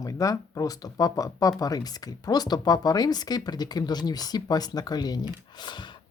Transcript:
Да? Просто папа римський. Просто папа римський, перед яким должны всі пасть на колені.